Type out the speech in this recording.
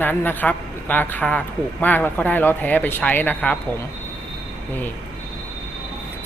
นั้นนะครับ ราคาถูกมากแล้วก็ได้ล้อแท้ไปใช้นะครับผม นี่